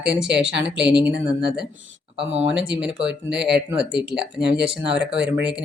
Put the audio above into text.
അതിന് ശേഷമാണ് ക്ലീനിങ്ങിന് നിന്നത്. അപ്പോൾ മോനും ജിമ്മിന് പോയിട്ടുണ്ട്, ഏട്ടനും എത്തിയിട്ടില്ല. അപ്പോൾ ഞാൻ വിചാരിച്ചു അവരൊക്കെ വരുമ്പോഴേക്കും.